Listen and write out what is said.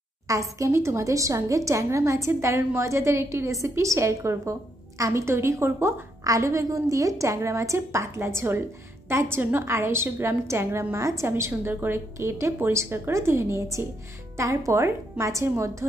আজকে আমি তোমাদের সঙ্গে ট্যাংরা মাছের দারুণ মজাদার একটি রেসিপি শেয়ার করব। আমি তৈরি করব আলু বেগুন দিয়ে ট্যাংরা মাছের পাতলা ঝোল। তার জন্য 250 গ্রাম ট্যাংরা মাছ আমি সুন্দর করে কেটে পরিষ্কার করে ধুয়ে নিয়েছি। তারপর মাছের মধ্যে